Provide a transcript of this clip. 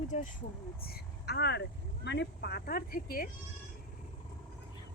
আর সবুজ, আর মানে পাতার থেকে।